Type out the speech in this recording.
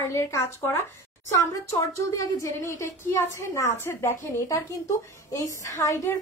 পার্লের কাজ করা। সো আমরা চটজলদি আগে জেনে নিই এটা কি আছে না আছে। দেখেন এটার কিন্তু এই সাইডের